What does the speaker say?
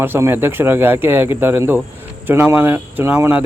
ಕುಮಾರಸ್ವಾಮಿ ಅಧ್ಯಕ್ಷರಾಗಿ ಆಯ್ಕೆಯಾಗಿದ್ದಾರೆಂದು ಚುನಾವಣಾ.